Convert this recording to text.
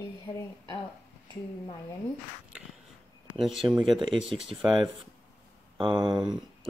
Heading out to Miami. Next thing we got the A65.